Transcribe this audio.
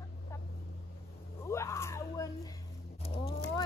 ว้าวโอ้